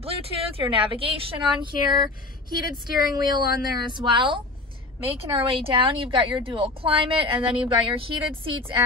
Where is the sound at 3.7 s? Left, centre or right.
Centre.